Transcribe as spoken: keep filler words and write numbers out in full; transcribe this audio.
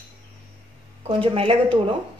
கொஞ்சம் மிளகுத்தூளும்.